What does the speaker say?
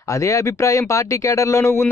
అదే అభిప్రాయం పార్టీ కేడర్లోనూ.